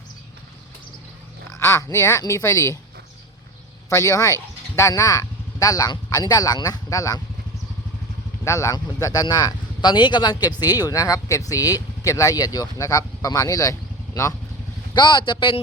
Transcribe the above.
อ่ะนี่ฮะมีไฟหรี่ ไฟเลี้ยวให้ด้านหน้าด้านหลัง อันนี้ด้านหลังนะด้านหลัง ด้านหลังด้านหน้า ตอนนี้กำลังเก็บสีอยู่นะครับ เก็บสีเก็บรายละเอียดอยู่นะครับ ประมาณนี้เลยเนาะ ก็จะเป็น